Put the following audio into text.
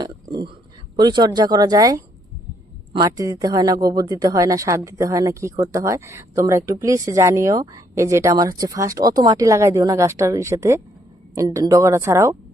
পরিচর্যা করা যায়, মাটি দিতে হয় না, গোবর দিতে হয় না, সার দিতে হয় না, কি করতে হয় তোমরা একটু প্লিজ জানিও। এই যে এটা আমার হচ্ছে ফার্স্ট, অত মাটি লাগাই দিও না গাছটার সাথে, ডগাটা ছাড়াও।